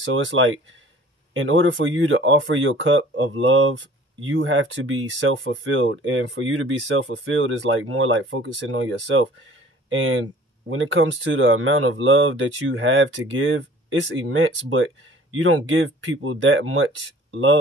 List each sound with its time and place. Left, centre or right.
0.0 s speech: right